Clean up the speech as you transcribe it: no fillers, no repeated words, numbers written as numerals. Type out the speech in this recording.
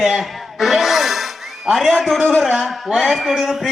ಅರೇ ಹುಡುಗರ ವಯಸ್ಸು ಹುಡುಗರ.